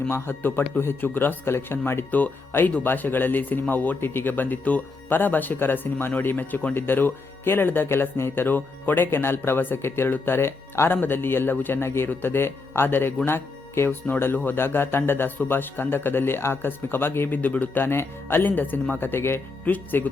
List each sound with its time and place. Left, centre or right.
0.3 s speech: left
1.5 s speech: left
2.0 s speech: left
17.3 s speech: left
17.8 s speech: left
19.6 s speech: left